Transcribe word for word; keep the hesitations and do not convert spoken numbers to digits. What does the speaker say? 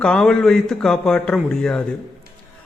காவல் வைத்து காப்பாற்ற முடியாது.